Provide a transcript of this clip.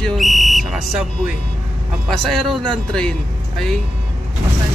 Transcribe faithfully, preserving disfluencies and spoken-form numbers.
Saka subway. Ang pasahero ng train ay pasahero.